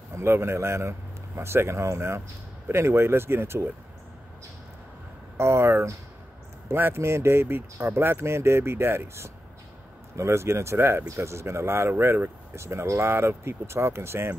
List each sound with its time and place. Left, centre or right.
0.1 s speech: right
5.4 s speech: right